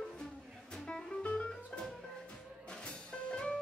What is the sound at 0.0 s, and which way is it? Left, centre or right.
Music, centre.